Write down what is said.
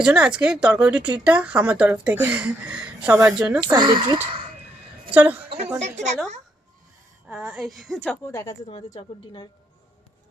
এই জন্য আজকে তরকারি ট্রিটটা আমার তরফ থেকে সবার জন্য সানডে ট্রিট। চলো এখন চলো, এই চকো দেখাচ্ছে তোমাদের চকোর ডিনার।